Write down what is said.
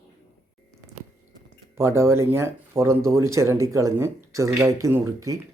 പടവലങ്ങ പുറന്തോല് ചിരണ്ടിക്കളഞ്ഞ് ചെറുതാക്കി നുറുക്കി.